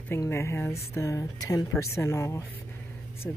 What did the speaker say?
Thing that has the 10% off. So.